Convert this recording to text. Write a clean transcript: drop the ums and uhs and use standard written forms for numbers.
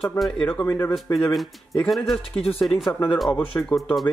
আপনারা এরকম ইন্টারফেস পেয়ে যাবেন। এখানে জাস্ট কিছু সেটিংস আপনাদের অবশ্যই করতে হবে।